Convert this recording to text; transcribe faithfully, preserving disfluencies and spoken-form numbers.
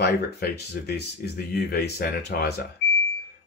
Favorite features of this is the U V sanitizer.